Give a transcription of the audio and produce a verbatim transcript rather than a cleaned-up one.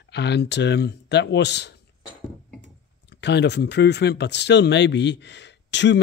And um, that was kind of improvement, but still maybe too